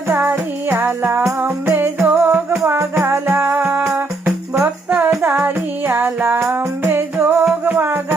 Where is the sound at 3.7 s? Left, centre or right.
Right.